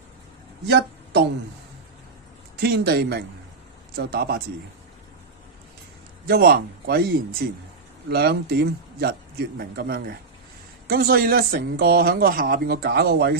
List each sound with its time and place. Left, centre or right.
0.7 s speech: right
2.5 s speech: right
6.2 s speech: right